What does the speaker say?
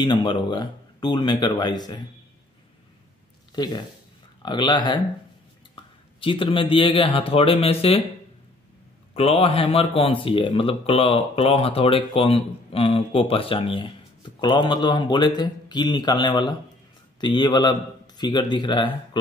Number होगा, tool maker vice है। ठीक है, अगला है चित्र में दिए गए हथौड़े में से क्लॉ हैमर कौन सी है, मतलब क्लॉ हथौड़े कौन को पहचानिए। तो क्लॉ मतलब हम बोले थे कील निकालने वाला, तो ये वाला फिगर दिख रहा है।